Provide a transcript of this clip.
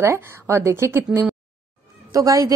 है। और देखिए कितनी। तो गाइस।